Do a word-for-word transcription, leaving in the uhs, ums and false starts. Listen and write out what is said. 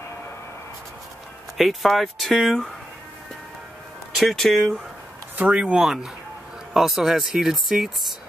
eight five two, two two three one. Also has heated seats.